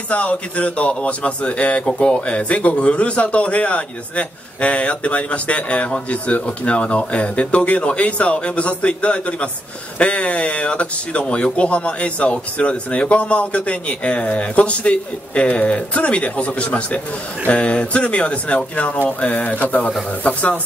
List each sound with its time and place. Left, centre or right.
0.1 s a man's voice: left